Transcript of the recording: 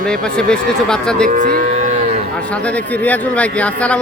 আমরা এপাশে বেশ কিছু বাচ্চা দেখছি, আর সাথে দেখছি রিয়াজুল ভাইকে। আসসালামু।